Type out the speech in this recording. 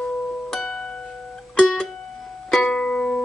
(no speech)